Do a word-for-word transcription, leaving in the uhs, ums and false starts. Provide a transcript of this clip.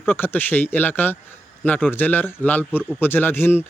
প্রখ্যাত সেই এলাকা নাটোর জেলার লালপুর উপজেলাধীন।